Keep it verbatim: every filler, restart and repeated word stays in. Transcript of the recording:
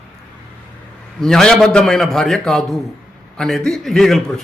న్యాయబద్ధమైన భార్య కాదు అనేది లీగల్ ప్రొసీజర్.